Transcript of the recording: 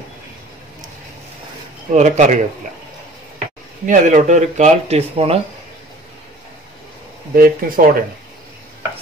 അതുപോലെ കറിവേപ്പില. ഇനി അതിലോട്ട് ഒരു 1/4 ടീസ്പൂണ് ബേക്കിംഗ് സോഡയാണ്.